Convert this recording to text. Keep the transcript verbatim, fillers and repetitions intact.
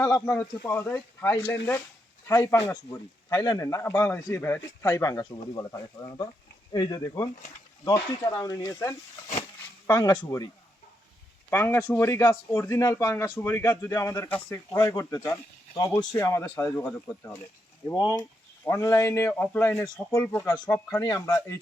আপনার হচ্ছে পাওয়া যায় থাইল্যান্ডের থাই পাঙ্গা সুপারি, থাইল্যান্ডের না, বাংলাদেশি ভ্যারাইটি থাই পাঙ্গা সুপারি বলে থাকে সাধারণত। এই যে দেখুন, দশটি চারা উনি নিয়েছেন পাঙ্গা সুপারি। পাঙ্গা সুপারি গাছ, অরিজিনাল পাঙ্গা সুপারি গাছ যদি আমাদের কাছ থেকে ক্রয় করতে চান তো অবশ্যই আমাদের সাথে যোগাযোগ করতে হবে এবং অনলাইনে অফলাইনে সকল প্রকার সবখানেই আমরা এই।